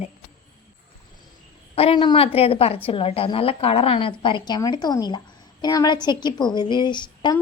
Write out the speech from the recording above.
ഒരെണ്ണം മാത്രമേ അത് പറിച്ചുള്ളൂ കേട്ടോ. നല്ല കളറാണ്, അത് പറിക്കാൻ വേണ്ടി തോന്നിയില്ല. പിന്നെ നമ്മളെ ചെക്കിപ്പൂവ്, ഇത് ഇഷ്ടം.